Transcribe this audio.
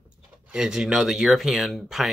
As you know, the European